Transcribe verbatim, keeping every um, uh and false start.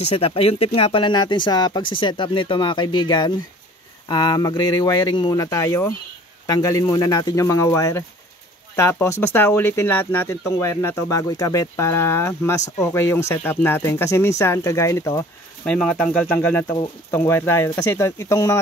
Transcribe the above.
Setup. Ayun, tip nga pala natin sa pagsiset up nito mga kaibigan. Uh, magre-rewiring muna tayo. Tanggalin muna natin yung mga wire. Tapos basta ulitin lahat natin tong wire na to bago ikabit para mas okay yung setup natin. Kasi minsan kagaya nito, may mga tanggal-tanggal na to, tong wire tayo. Kasi ito, itong mga